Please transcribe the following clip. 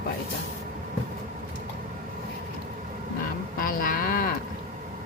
ไปจ้ะ น้ำปลาร้า